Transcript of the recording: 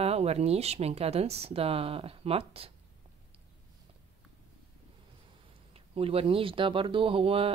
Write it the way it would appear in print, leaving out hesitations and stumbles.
ورنيش من كادنس، ده matte، والورنيش ده برضو هو.